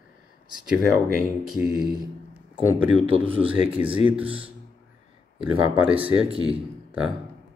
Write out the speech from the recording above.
Se tiver alguém que cumpriu todos os requisitos, ele vai aparecer aqui, tá?